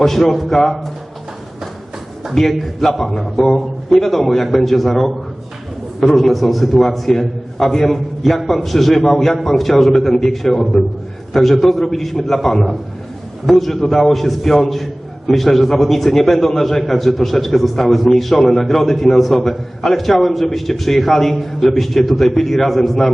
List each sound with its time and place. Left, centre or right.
0.0 s a man's voice: centre
2.3 s a man's voice: centre